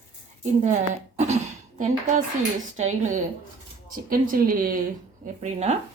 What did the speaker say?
இந்த Tenkasi style chicken chilli எப்படின்னா,